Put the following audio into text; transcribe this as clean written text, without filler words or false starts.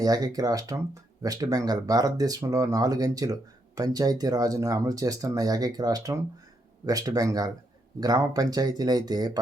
ఏకైక రాష్ట్రం వెస్ట్ బెంగాల్. భారతదేశంలో నాలుగంచెలు పంచాయతీరాజ్ను అమలు చేస్తున్న ఏకైక రాష్ట్రం వెస్ట్ బెంగాల్. గ్రామ పంచాయతీలు అయితే.